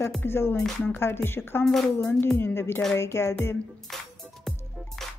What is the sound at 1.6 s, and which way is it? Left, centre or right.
Speech, centre.